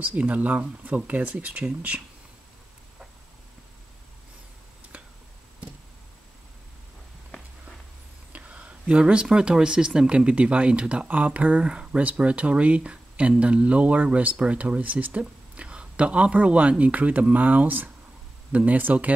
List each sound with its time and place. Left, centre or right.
0.0 s speech: right
4.9 s finger snapping: right
8.3 s speech: right
11.6 s speech: centre